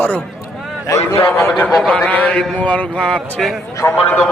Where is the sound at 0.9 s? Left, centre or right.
Left.